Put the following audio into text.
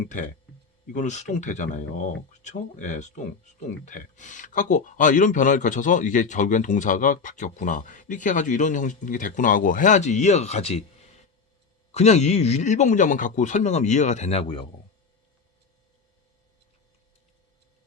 이거는 수동태잖아요. 그렇죠? 예, 수동태. 갖고 아, 이런 변화를 거쳐서 이게 결국엔 동사가 바뀌었구나. 이렇게 해가지고 이런 형식이 됐구나 하고 해야지 이해가 가지. 그냥 이 1번 문장만 갖고 설명하면 이해가 되냐고요.